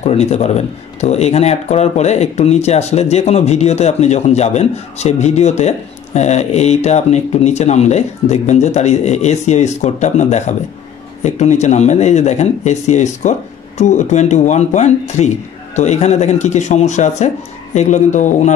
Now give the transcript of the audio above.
করে নিতে পারবেন। তো এখানে অ্যাড করার পরে একটু নিচে আসলে যে কোনো ভিডিওতে আপনি যখন যাবেন সেই ভিডিওতে এইটা আপনি একটু নিচে নামলে দেখবেন যে তার এসইও স্কোরটা আপনার দেখাবে। একটু নিচে নামবেন, এই যে দেখেন এসইও স্কোর 221.3। তো এখানে দেখেন কী কী সমস্যা আছে, এগুলো কিন্তু ওনার।